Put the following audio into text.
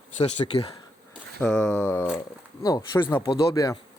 Все ж таки, ну, щось наподобіє.